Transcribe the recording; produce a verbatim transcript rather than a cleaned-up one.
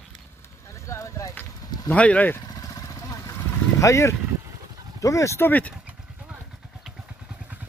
Let's go, I will drive. Hayır hayır. Hayır. Stop it, stop it.